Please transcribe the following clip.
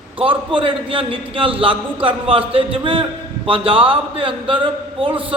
کارپوریٹ دیاں نیتیاں لاگو کرن واسطے، جیویں پنجاب دے اندر پولیس۔